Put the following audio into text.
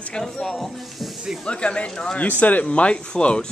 It's going to fall. See, look, I made an arm. You said it might float.